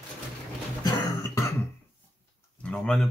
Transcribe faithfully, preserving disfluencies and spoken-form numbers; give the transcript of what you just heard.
Nochmal eine